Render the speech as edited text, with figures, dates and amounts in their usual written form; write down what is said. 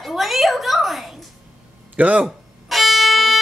When are you going? Go.